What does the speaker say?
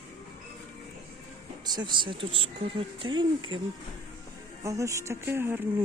Це все тут з коротеньким, але ж таке гарнюнє.